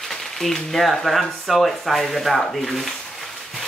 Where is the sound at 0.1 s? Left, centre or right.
Centre.